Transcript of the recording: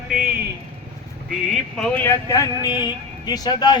ती पवल्या त्यांनी दिशदा.